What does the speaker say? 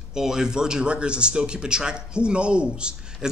Or if Virgin Records is still keeping track, who knows?